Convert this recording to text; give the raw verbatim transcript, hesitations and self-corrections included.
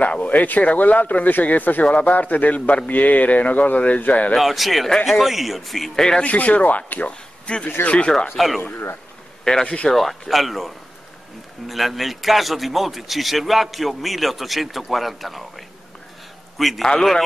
Bravo, e c'era quell'altro invece che faceva la parte del barbiere, una cosa del genere. No, c'era, ti dico eh, io il film. Era Cicero Acchio. Cicero Acchio. Allora, era Cicero Acchio. Allora, nel, nel caso di Monti, Cicero Acchio milleottocentoquarantanove. Quindi allora.